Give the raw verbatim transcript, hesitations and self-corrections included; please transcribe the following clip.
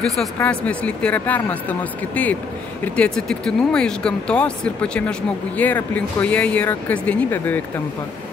Visos prasmės lyg tai yra permąstomos kitaip. Ir tie atsitiktinumai iš gamtos ir pačiame žmoguje ir aplinkoje, jie yra kasdienybė beveik tampa.